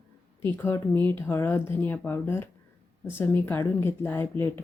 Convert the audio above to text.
तिखट, मीठ, हळद, धनिया पावडर असं मी काढून घेतलं आहे प्लेट.